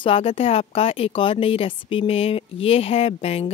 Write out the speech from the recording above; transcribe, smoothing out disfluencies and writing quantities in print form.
स्वागत है आपका एक और नई रेसिपी में। ये है बैंगन।